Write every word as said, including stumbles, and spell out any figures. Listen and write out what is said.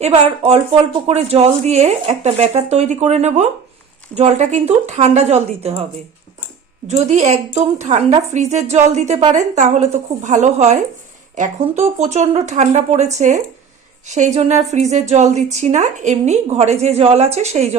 এবার অল্প অল্প করে জল দিয়ে একটা ব্যাটার তৈরি করে নেব। জলটা কিন্তু ঠান্ডা জল দিতে হবে। যদি একদম ঠান্ডা ফ্রিজের জল দিতে পারেন তাহলে তো খুব ভালো হয়। এখন তো প্রচণ্ড ঠান্ডা পড়েছে, সেই জন্য আর ফ্রিজের জল দিচ্ছি না, এমনি ঘরে যে জল আছে সেই জল।